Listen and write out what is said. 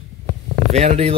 Vanity.